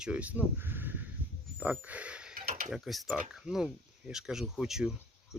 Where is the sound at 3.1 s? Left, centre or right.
Centre.